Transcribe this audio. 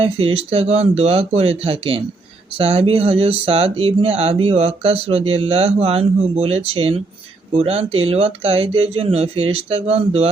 ফেরেশতাগণ দোয়া করে থাকেন। সাহাবী হযরত সাদ ইবনে আবি ওয়াক্কাস রাদিয়াল্লাহু আনহু বলেছেন, কুরআন তেলাওয়াতকারীদের জন্য ফেরেশতাগণ দোয়া।